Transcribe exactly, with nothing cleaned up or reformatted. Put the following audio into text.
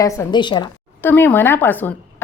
संदेशाला तुम्ही मनापासून.